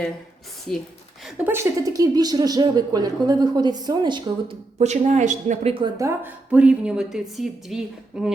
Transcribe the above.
Всі. Ну, бачите, це такий більш рожевий колір. Коли виходить сонечко, от починаєш, наприклад, да, порівнювати ці дві.